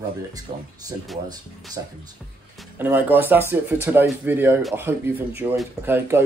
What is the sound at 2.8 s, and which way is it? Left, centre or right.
Speech, centre.